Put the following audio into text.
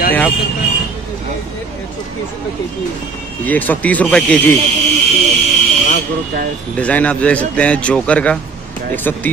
आप ये 130 रुपये केजी। डिज़ाइन आप देख सकते हैं चोकर का 130।